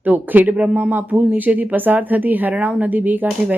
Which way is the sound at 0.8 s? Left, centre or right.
Right.